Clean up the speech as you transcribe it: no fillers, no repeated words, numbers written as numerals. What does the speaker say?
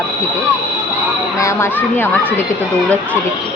থেকে। ম্যাম আসেনি, আমার ছেলেকে তো দৌড়াচ্ছে দেখতে।